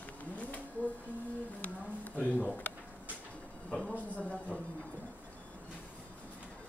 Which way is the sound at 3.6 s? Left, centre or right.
Centre.